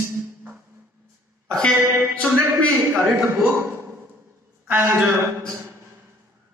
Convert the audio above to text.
Okay, so let me read the book and.